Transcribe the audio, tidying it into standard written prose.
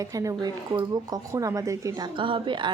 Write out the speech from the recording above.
এখানে ওয়েট করব কখন আমাদেরকে ডাকা হবে। আর।